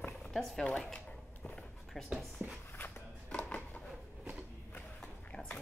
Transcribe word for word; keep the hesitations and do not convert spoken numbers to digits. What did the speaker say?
It does feel like Christmas. Got some.